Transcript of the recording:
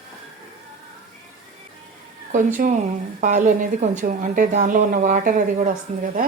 కొంచెం పాలు అనేది కొంచెం అంటే దానిలో ఉన్న వాటర్ అది కూడా వస్తుంది కదా.